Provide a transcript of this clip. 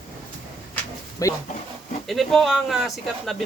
Ini po ang sikat na.